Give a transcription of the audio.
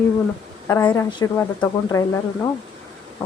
ನೀವು ರಾಯರ ಆಶೀರ್ವಾದ ತೊಗೊಂಡ್ರೆ ಎಲ್ಲರೂ?